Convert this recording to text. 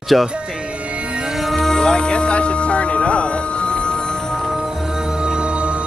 Y'all. Well, I guess I should turn it up.